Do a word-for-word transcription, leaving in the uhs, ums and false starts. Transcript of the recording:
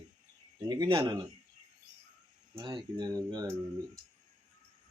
Ini kunya nana. Ai kunya nana ini.